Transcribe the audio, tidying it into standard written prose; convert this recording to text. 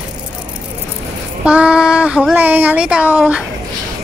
哇，好靚啊呢度！